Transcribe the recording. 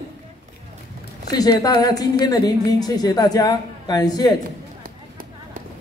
谢谢大家今天的聆听，谢谢大家，感谢。